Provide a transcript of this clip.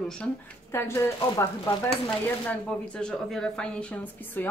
Także oba chyba wezmę jednak, bo widzę, że o wiele fajniej się spisują.